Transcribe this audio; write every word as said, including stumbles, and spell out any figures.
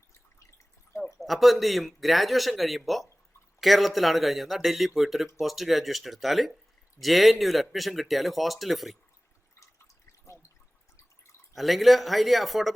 Okay. അപ്പൊ എന്ത് ചെയ്യും? ഗ്രാജുവേഷൻ കഴിയുമ്പോൾ കേരളത്തിലാണ് കഴിഞ്ഞത്, ഡൽഹി പോയിട്ടൊരു പോസ്റ്റ് ഗ്രാജുവേഷൻ എടുത്താൽ ജെ എൻ യുവിൽ അഡ്മിഷൻ കിട്ടിയാൽ ഹോസ്റ്റൽ ഫ്രീ, അല്ലെങ്കിൽ ഹൈലി അഫോർഡബിൾ.